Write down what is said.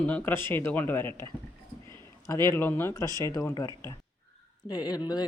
ഒന്ന് ക്രഷ് ചെയ്ത് കൊണ്ടുവരട്ടെ. അത് എള്ളൊന്ന് ക്രഷ് ചെയ്ത് കൊണ്ടുവരട്ടെ. എള്ള്.